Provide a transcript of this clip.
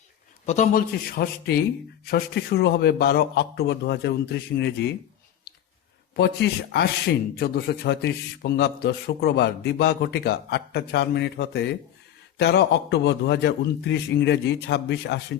প্রথম বলছি ষষ্ঠী। ষষ্ঠী শুরু হবে 12 অক্টোবর 2029 ইংরেজি, 25 আশ্বিন 1436 বঙ্গাব্দ শুক্রবার দিবা ঘটিকা 8টা 4 মিনিট হতে 13 অক্টোবর 2029 ইংরেজি 26 আশ্বিন।